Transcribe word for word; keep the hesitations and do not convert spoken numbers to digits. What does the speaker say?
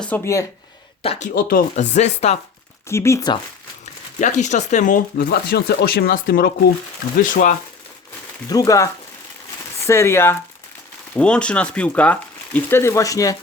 Sobie taki oto zestaw kibica. Jakiś czas temu, w dwa tysiące osiemnastym roku, wyszła druga seria Łączy nas piłka i wtedy właśnie.